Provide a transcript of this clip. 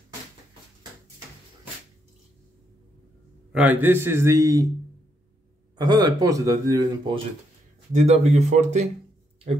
Right, this is the, I thought I paused it, I didn't pause it. DW40, a